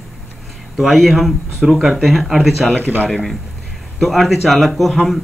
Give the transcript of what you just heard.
तो आइए हम शुरू करते हैं अर्धचालक के बारे में। तो अर्धचालक को हम